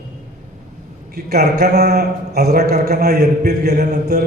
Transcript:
की कारखाना, आजरा कारखाना NPAत गेल्यानंतर.